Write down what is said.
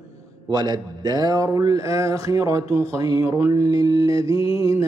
وللدار الآخرة خير للذين.